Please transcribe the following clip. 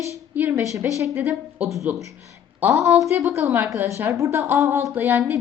25'e 5 ekledim, 30 olur. A6'ya bakalım arkadaşlar. Burada A6 yani ne?